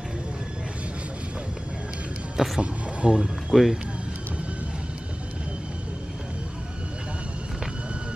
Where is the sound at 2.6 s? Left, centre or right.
Right.